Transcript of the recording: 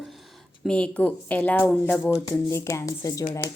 మీకు ఎలా ఉండబోతుంది క్యాన్సర్ జోడాక్?